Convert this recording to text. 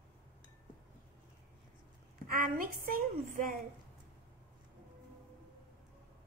I am mixing well.